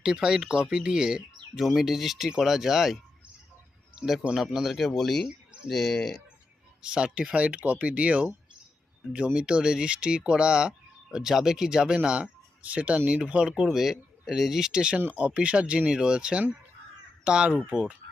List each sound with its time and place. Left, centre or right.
0.0 s speech: centre
3.9 s a sound: centre
4.4 s speech: centre
6.8 s speech: centre
13.7 s speech: centre